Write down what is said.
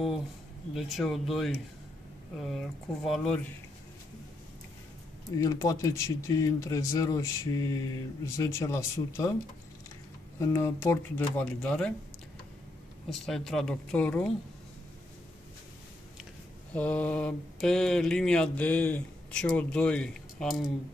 De CO2 cu valori, el poate citi între 0 și 10% în portul de validare. Ăsta e traductorul. Pe linia de CO2 am